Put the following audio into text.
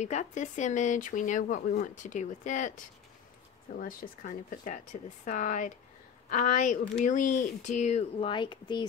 We've got this image. We know what we want to do with it. So let's just kind of put that to the side. I really do like these.